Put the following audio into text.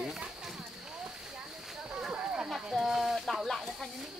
Mặt đảo lại là thành những.